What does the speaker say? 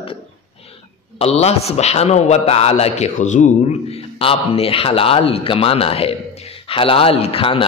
अल्लाह सुब्हानहू व तआला के हुज़ूर आपने हलाल कमाना है, हलाल खाना।